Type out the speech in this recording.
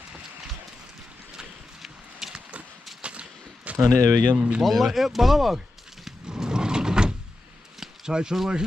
Hani eve gelme bizim eve. Vallahi bana bak. Çay çorba işi.